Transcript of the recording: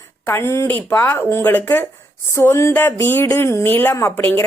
கண்டிப்பா உங்களுக்கு சொந்த வீடு, நிலம் அப்படிங்கிற.